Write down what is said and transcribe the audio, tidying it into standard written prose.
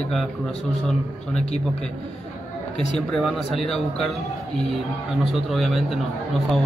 Cruz Azul son equipos que siempre van a salir a buscar y a nosotros obviamente nos favorece.